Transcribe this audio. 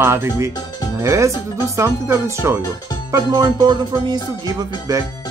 Automatically, and I ask you to do something I will show you. But more important for me is to give a feedback.